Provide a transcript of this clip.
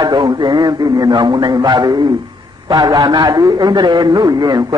ကုန်စင် သိမြင်တော်မူနိုင်ပါပေ၏။ ပဇာနာတိ ဣန္ဒြေနုယဉ်ခွ